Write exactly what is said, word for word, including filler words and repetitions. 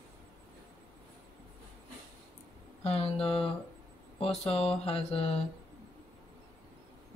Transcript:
And uh, also has a.